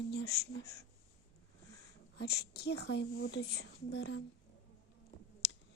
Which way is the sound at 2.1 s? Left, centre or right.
Left.